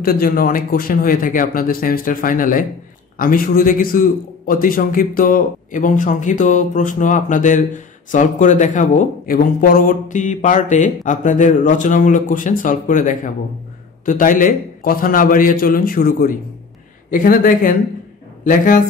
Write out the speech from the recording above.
জন্য অনেক কোশ্চেন হয়ে থাকে আপনাদের সেমিস্টার ফাইনালে। আমি শুরুতে কিছু অতি সংক্ষিপ্ত এবং সংক্ষিপ্ত প্রশ্ন আপনাদের সলভ করে দেখাবো এবং পরবর্তী পার্টে আপনাদের রচনামূলক কোশ্চেন সলভ করে দেখাবো। তো তাইলে কথা না বাড়িয়ে চলুন শুরু করি। এখানে দেখেন লেখা।